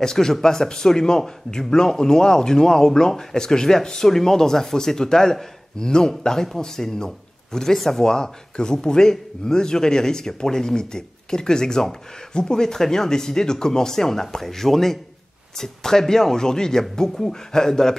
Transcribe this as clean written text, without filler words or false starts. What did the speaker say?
Est-ce que je passe absolument du blanc au noir, du noir au blanc? Est-ce que je vais absolument dans un fossé total? Non. La réponse est non. Vous devez savoir que vous pouvez mesurer les risques pour les limiter. Quelques exemples. Vous pouvez très bien décider de commencer en après-journée. C'est très bien. Aujourd'hui, il y a beaucoup, dans la